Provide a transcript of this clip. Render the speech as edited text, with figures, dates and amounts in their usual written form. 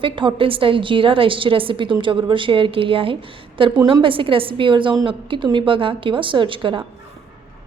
Perfect hotel style जिरा राईसची recipe तुमच्याबरोबर share केली आहे. तर पूनम बेसिक रेसिपीवर जाऊन नक्की तुम्ही बघा किंवा सर्च करा.